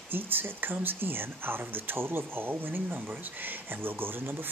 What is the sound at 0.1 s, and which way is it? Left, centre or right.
Speech, right.